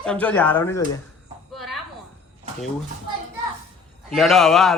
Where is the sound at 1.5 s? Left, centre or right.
Centre.